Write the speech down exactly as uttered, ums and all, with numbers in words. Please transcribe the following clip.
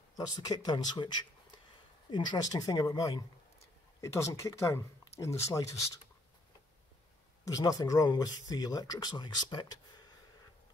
That's the kickdown switch. Interesting thing about mine, it doesn't kick down in the slightest. There's nothing wrong with the electrics, I expect.